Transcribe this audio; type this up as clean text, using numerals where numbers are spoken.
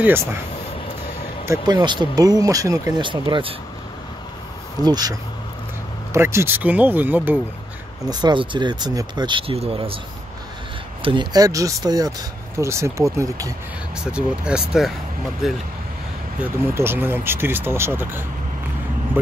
Интересно. Так понял, что БУ машину, конечно, брать лучше. Практическую новую, но БУ. Она сразу теряет цене почти в два раза. Вот они Edge стоят, тоже симпотные такие. Кстати, вот ST модель. Я думаю, тоже на нем 400 лошадок.